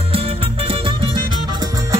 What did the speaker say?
(no speech)